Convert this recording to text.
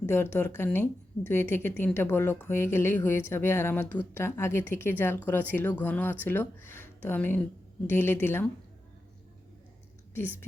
দেওয়ার দরকার নেই। 2 থেকে 3টা বলক হয়ে গেলেই হয়ে যাবে। আর আমার দুধটা আগে থেকে জাল করা ছিল, ঘন আছিল, তো আমি ঢেলে দিলাম। পিস।